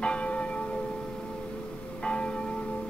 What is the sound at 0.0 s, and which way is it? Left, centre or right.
Church bell, left.